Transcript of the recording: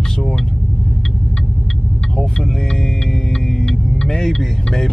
Soon. Hopefully, maybe.